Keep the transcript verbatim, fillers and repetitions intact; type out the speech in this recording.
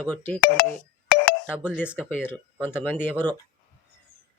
కొట్టి కొన్ని డబ్బులు తీసుకుపోయారు కొంతమంది ఎవరో.